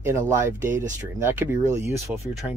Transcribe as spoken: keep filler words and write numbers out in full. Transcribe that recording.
in a live data stream. That could be really useful if you're trying